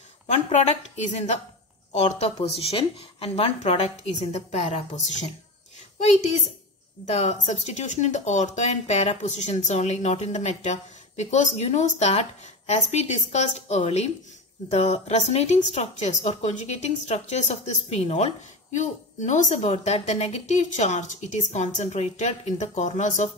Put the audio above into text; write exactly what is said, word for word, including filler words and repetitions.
One product is in the ortho position and one product is in the para position. Why it is the substitution in the ortho and para positions only, not in the meta? Because you know that, as we discussed early, the resonating structures or conjugating structures of this phenol, you knows about that the negative charge, it is concentrated in the corners of